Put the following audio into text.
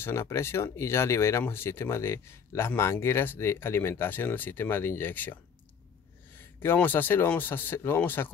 A presión y ya liberamos el sistema de las mangueras de alimentación, el sistema de inyección. ¿Qué vamos a hacer? Lo vamos a